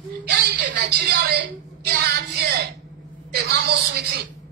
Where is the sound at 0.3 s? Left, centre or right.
Right.